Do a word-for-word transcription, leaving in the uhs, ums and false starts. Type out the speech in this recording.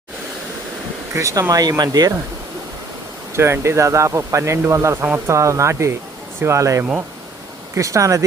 కృష్ణమాయి మందిర్ చూడండి, దాదాపు పన్నెండు వందల సంవత్సరాల నాటి శివాలయము. కృష్ణానది.